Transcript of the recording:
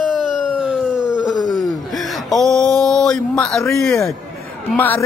អូយម៉ាក់រាជម៉ាក់។